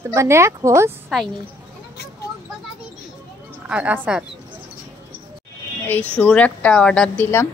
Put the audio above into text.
মানে খোঁজ পাইনি। আসার এই সুর একটা অর্ডার দিলাম।